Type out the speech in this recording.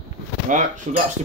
Right, so that's the